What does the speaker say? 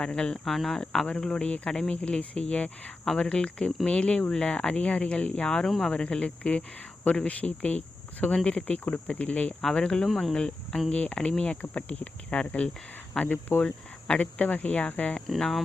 ஆனால் அவர்களுடைய கடமைகளை செய்ய அவர்களுக்கு மேலே உள்ள அதிகாரிகள் யாரும் அவர்களுக்கு ஒரு விஷயத்தை சுதந்திரத்தை கொடுப்பதில்லை. அவர்களும் அங்கே அடிமையாக்கப்பட்டிருக்கிறார்கள். அதுபோல் அடுத்த வகையாக நாம்.